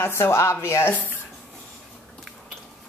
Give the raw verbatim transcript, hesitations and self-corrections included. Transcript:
Not so obvious.